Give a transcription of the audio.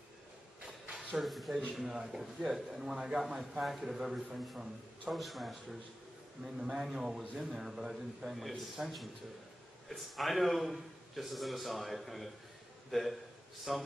certification that I could get. And when I got my packet of everything from Toastmasters, I mean, the manual was in there, but I didn't pay much attention to it. I know, just as an aside, kind of, that some